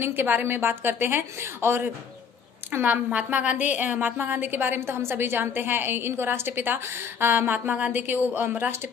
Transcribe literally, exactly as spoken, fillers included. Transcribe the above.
के बारे में बात करते हैं। और महात्मा गांधी महात्मा गांधी के बारे में तो हम सभी जानते हैं, इनको राष्ट्रपिता महात्मा गांधी के राष्ट्र।